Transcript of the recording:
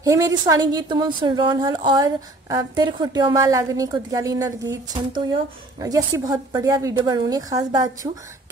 हे मेरी स्वाणी गीत तुम सुन रहा हल और तेरे खुटियों मा लागनी कुदियाली नर गीत छन। तो यो यसी बहुत बढ़िया वीडियो बनाने खास बात छु।